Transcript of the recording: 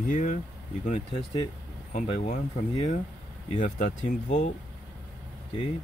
Here, you're going to test it one by one. From here, you have 13 volt. Okay,